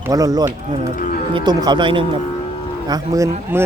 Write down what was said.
หัวโล้นๆนะครับมีตุ่มเขาหน่อยนึงนะครับ อ่ะหมื่น